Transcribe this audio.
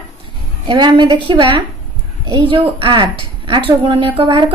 ଏବେ ଆମେ ଦେଖିବା ଏଇ ଯୋଉ 8, 8ର ଗୁଣନୀୟକ ବାହାର।